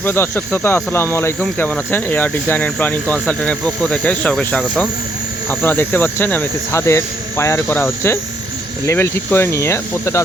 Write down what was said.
প্রিয় দর্শক শ্রোতা, আসসালামু আলাইকুম। কেমন আছেন? AR design and planning কনসালটেন্টের পক্ষ থেকে সবাইকে স্বাগতম। আপনারা দেখতে পাচ্ছেন আমি একটি ছাদের পায়ার করা হচ্ছে। লেভেল ঠিক করে নিয়ে প্রত্যেকটা।